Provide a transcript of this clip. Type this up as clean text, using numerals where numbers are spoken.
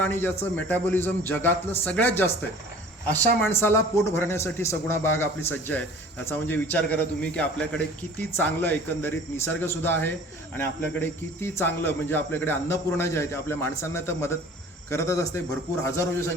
आणि ज्याचं मेटाबॉलिझम जगातलं सगळ्यात जास्त आहे, अशा माणसाला पोट भरण्यासाठी सगुणा बाग आपली सज्ज आहे. याचा म्हणजे विचार करा तुम्ही की आपल्याकडे किती चांगलं एकंदरीत निसर्गसुद्धा आहे आणि आपल्याकडे किती चांगलं म्हणजे आपल्याकडे अन्नपूर्णा जे आहे ते आपल्या माणसांना तर मदत करतच असते भरपूर हजारोच्या.